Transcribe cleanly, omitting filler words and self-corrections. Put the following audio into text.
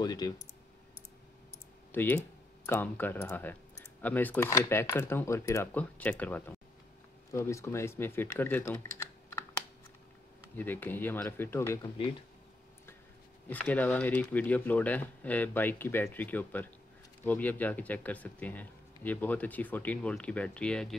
Positive, तो ये काम कर रहा है। अब मैं इसको इसमें पैक करता हूँ और फिर आपको चेक करवाता हूँ। तो अब इसको मैं इसमें फ़िट कर देता हूँ। ये देखें, ये हमारा फिट हो गया कंप्लीट। इसके अलावा मेरी एक वीडियो अपलोड है बाइक की बैटरी के ऊपर, वो भी आप जाके चेक कर सकते हैं। ये बहुत अच्छी 14 वोल्ट की बैटरी है। जिस